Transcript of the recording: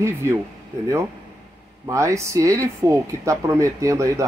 review, entendeu? Mas se ele for o que está prometendo aí da